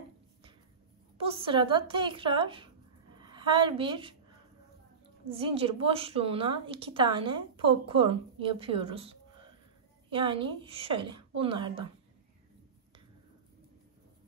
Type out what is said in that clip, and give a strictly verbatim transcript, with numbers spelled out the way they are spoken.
Bu sırada tekrar her bir zincir boşluğuna iki tane popcorn yapıyoruz. Yani şöyle bunlardan.